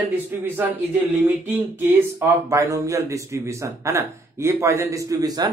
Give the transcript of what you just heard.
Distribution is a limiting case of binomial distribution, है ना। ये Poisson distribution.